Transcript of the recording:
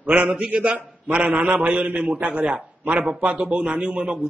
ઘણા નથી કહેતા, મારા નાના ભાઈઓને મેં મોટા કર્યા, મારા પપ્પા તો બહુ નાની ઉંમરમાં.